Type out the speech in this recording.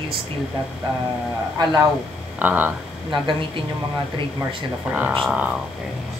Still that allow na gamitin yung mga trademarks nila for airsoft. Ah, okay.